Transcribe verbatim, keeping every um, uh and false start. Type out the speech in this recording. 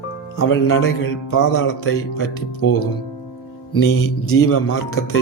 அவள் நடைகள் பாதாளத்தை பற்றி போகும். நீ ஜீவ மார்க்கத்தை.